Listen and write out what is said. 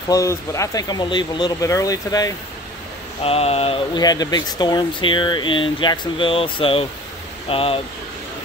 Closed, but I think I'm gonna leave a little bit early today. We had the big storms here in Jacksonville, so.